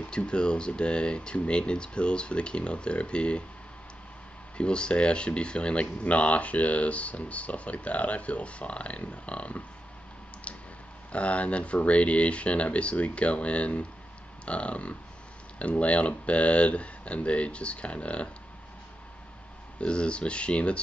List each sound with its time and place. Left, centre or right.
0.1 s speech: left
4.6 s speech: left
10.5 s a sound: left
11.1 s speech: left
19.8 s speech: left